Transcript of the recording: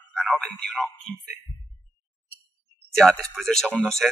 Ganó 21-15. Ya después del segundo set,